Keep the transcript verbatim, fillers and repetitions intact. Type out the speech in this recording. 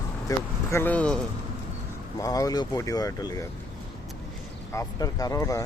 ప్రతి ఒక్కరు మామూలుగా పోటీ పడేటోళ్ళు కాదు. After corona.